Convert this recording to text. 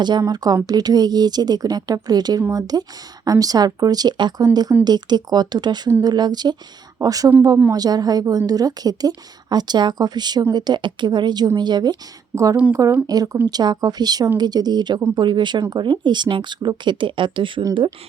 ভাজা আমার কমপ্লিট হয়ে গিয়েছে। দেখুন একটা প্লেটের মধ্যে আমি সার্ভ করেছি। এখন দেখুন দেখতে কতটা সুন্দর লাগছে, অসম্ভব মজার হয় বন্ধুরা খেতে। আর চা কফির সঙ্গে তো একেবারে জমে যাবে। গরম গরম এরকম চা কফির সঙ্গে যদি এরকম পরিবেশন করেন এই স্ন্যাক্সগুলো খেতে এত সুন্দর।